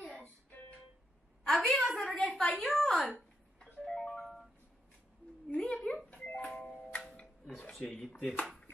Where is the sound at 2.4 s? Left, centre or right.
Left.